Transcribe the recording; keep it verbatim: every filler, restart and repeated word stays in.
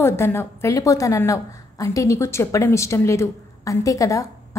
వద్దన్నావు, వెళ్ళిపోతానన్నావు, అంటే నీకు చెప్పడం ఇష్టం లేదు అంతే కదా?